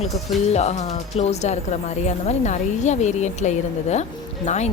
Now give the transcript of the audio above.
உங்களுக்கு ஃபுல் க்ளோஸ்டாக இருக்கிற மாதிரி, அந்த மாதிரி நிறைய வேரியண்ட்டில் இருந்தது. நான்.